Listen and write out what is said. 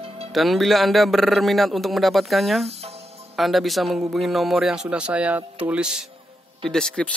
Dan bila Anda berminat untuk mendapatkannya, Anda bisa menghubungi nomor yang sudah saya tulis di deskripsi.